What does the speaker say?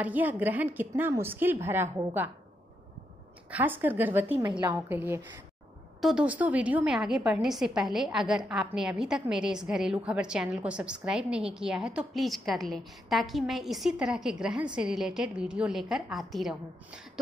और यह ग्रहण कितना मुश्किल भरा होगा, खासकर गर्भवती महिलाओं के लिए। तो दोस्तों, वीडियो में आगे बढ़ने से पहले अगर आपने अभी तक मेरे इस घरेलू खबर चैनल को सब्सक्राइब नहीं किया है तो प्लीज़ कर लें, ताकि मैं इसी तरह के ग्रहण से रिलेटेड वीडियो लेकर आती रहूं। तो।